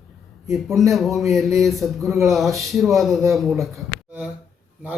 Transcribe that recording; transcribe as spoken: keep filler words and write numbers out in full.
ಈ ಪುಣ್ಯ ಭೂಮಿಯಲ್ಲಿ ಸದ್ಗುರುಗಳ ಆಶೀರ್ವಾದದ ಮೂಲಕ.